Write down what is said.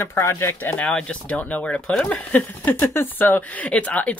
A project, and now I just don't know where to put them. So it's